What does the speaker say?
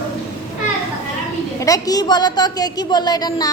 এটা কি বলো তো, কে কি বললো এটার নাম?